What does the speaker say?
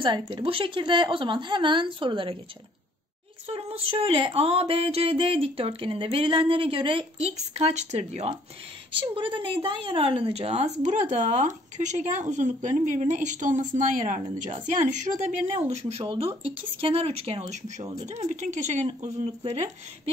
Özellikleri bu şekilde. O zaman hemen sorulara geçelim. İlk sorumuz şöyle. ABCD dikdörtgeninde verilenlere göre x kaçtır diyor. Şimdi burada neyden yararlanacağız? Burada köşegen uzunluklarının birbirine eşit olmasından yararlanacağız. Yani şurada bir ne oluşmuş oldu? İkizkenar üçgen oluşmuş oldu, değil mi? Bütün köşegen uzunlukları